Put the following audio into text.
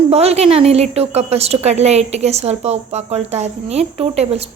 ಬೌಲ್ಗೆ ನಾನಿಲ್ಲಿ 2 ಕಪ್ಪಷ್ಟು ಕಡಲೆ ಹಿಟ್ಟಿಗೆ ಸ್ವಲ್ಪ ಉಪ್ಪು ಹಾಕ್ಕೊಳ್ತಾ ಇದ್ದೀನಿ. 2 ಟೇಬಲ್.